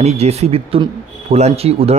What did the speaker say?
आणि जेसीबीतून फुलांची उधळण.